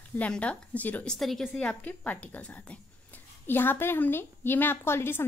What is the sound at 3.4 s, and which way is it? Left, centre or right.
A woman's voice, left.